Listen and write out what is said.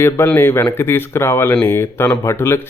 బీర్బల్ని వెనక్కి తీసుకురావాలని తన భటులకు.